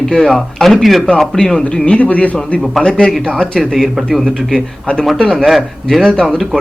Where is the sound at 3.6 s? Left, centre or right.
Centre.